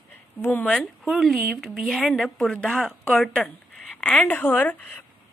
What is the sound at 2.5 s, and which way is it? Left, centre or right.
Speech, centre.